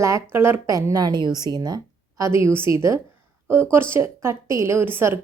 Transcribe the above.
Black colour പെന്നാണ് use ചെയ്യുന്നത്. അത് use ചെയ്ത് കുറച്ച് കട്ടിയിൽ ഒരു